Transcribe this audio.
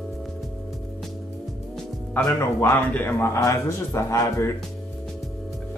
I don't know why I'm getting my eyes. It's just a habit.